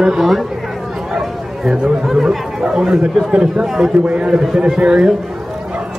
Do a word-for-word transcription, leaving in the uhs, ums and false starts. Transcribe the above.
Red line. And those are the owners that just finished up, make your way out of the finish area.